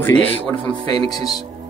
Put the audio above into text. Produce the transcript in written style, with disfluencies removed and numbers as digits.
Nee, Orde van de Phoenix is...